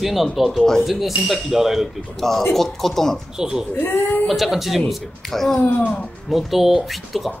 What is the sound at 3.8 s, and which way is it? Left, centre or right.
Speech, left.